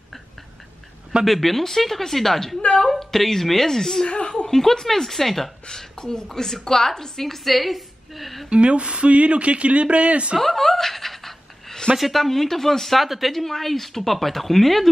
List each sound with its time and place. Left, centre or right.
1.2 s a woman's voice: centre
5.7 s a woman's voice: centre
8.5 s speech: right
10.4 s laughter: centre
12.0 s speech: centre